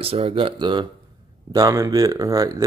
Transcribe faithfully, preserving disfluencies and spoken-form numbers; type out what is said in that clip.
So I got the diamond bit right there.